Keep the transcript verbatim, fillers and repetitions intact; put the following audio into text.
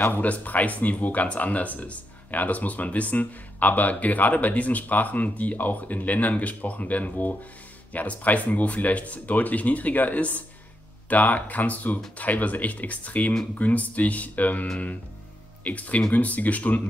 Ja, wo das Preisniveau ganz anders ist. Ja, das muss man wissen. Aber gerade bei diesen Sprachen, die auch in Ländern gesprochen werden, wo ja das Preisniveau vielleicht deutlich niedriger ist, da kannst du teilweise echt extrem günstig, ähm, extrem günstige Stunden